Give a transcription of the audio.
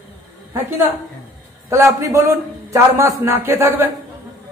হ্যাঁ কি না? তাহলে আপনি বলুন 4 মাস না খেয়ে থাকবেন?